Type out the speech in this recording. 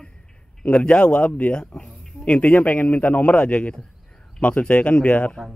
Nggak jawab dia. Intinya pengen minta nomor aja gitu. Maksud saya kan biar.